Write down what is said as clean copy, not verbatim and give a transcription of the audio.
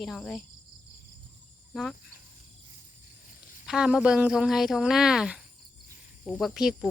พี่น้องเอ้ย เนาะ พามาเบิงทงไฮทงหน้า ปลูกบักพริกปลูก